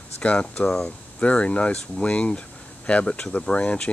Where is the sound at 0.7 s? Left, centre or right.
Centre.